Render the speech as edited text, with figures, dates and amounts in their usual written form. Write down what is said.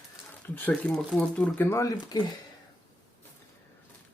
Тут всякі макулатурки, наліпки.